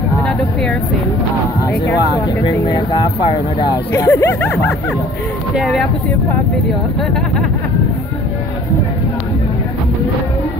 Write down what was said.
We not do piercing. She want to bring me a car fire no dog. She have to put video. Yeah, we have to put it for video.